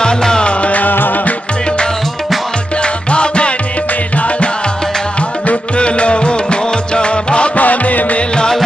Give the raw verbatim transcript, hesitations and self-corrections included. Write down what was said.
लाया। बाबे ने मेला लाया। लुट लो मौजा बाबा ने मेला।